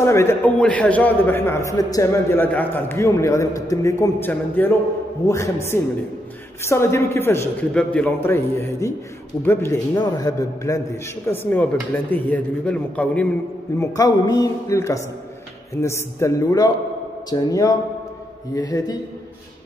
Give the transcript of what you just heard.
بعدا أول حاجة، دابا حنا عرفنا الثمن ديال هذا العقار اليوم اللي غادي نقدم لكم، الثمن ديالو هو 50 مليون. الفصاله ديالو كيفاش جات؟ الباب ديال l'entrée هي هذه، وباب اللي عندنا راه باب blindé. شنو كنسميوها باب blindé؟ هي هاد البيبان المقاومين للكسر. عندنا السده الأولى، الثانية هي هذه.